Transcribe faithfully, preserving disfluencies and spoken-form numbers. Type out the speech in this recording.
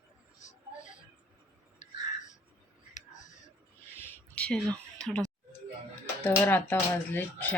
चलो थोडं. तर आता वाजले.